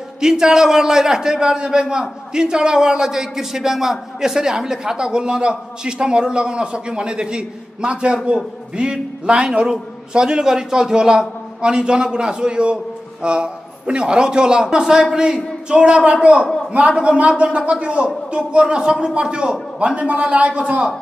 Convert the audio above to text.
3-4 वार्डलाई राष्ट्रिय वाणिज्य ब्याङ्कमा, 3-4 वार्डलाई चाहिँ कृषि ब्याङ्कमा यसरी हामीले खाता खोल्न र सिस्टमहरू लगाउन सक्यौँ भनेदेखि मान्छेहरूको भिड लाइनहरू सजिलो गरी चल्थ्यो होला अनि जनगुनासो यो पनि हराउँथ्यो होला। नसके पनि चौडा बाटोको मापदण्ड कति हो त्यो कोर्न सक्नु पर्थ्यो भन्ने मलाई लागेको छ।